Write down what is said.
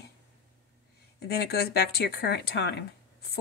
And then it goes back to your current time.